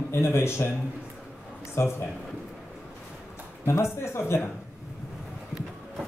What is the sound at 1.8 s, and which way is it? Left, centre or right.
Speech, left.